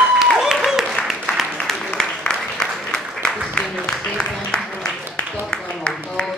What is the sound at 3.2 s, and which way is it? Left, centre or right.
Music, centre.